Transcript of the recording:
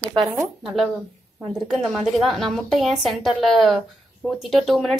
இங்கே பாருங்கள், நல்லா வந்திருக்கு. இந்த மாதிரி தான் நான் முட்டை ஏன் சென்டரில் ஊற்றிட்டு 2 மினிட்ஸ்.